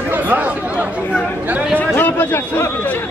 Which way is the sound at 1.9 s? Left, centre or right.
Left.